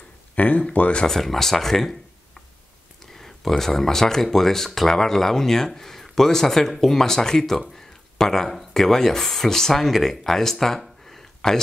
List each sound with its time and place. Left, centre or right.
0.4 s speech: left
1.0 s speech: centre
7.7 s a sound: centre
8.5 s speech: centre